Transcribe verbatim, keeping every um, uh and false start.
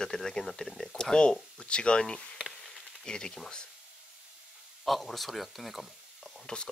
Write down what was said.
ゃってるだけになってるんで、ここを内側に入れていきます。あ、俺それやってないかも。あ、本当ですか。